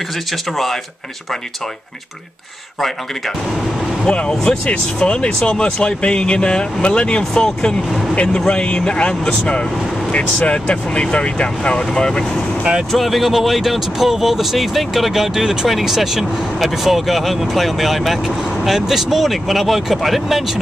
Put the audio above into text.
Because it's just arrived and it's a brand new toy and it's brilliant. Right, I'm going to go. Well, this is fun. It's almost like being in a Millennium Falcon in the rain and the snow. It's definitely very damp out at the moment. Driving on my way down to Pole Vault this evening. Got to go do the training session before I go home and play on the iMac. And this morning when I woke up, I didn't mention